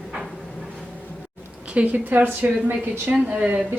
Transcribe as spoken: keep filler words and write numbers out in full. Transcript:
Keki ters çevirmek için bir